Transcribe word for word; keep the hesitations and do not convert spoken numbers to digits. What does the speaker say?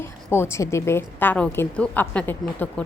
পৌঁছে দেবে, তারাও কিন্তু আপনাদের মতো করে।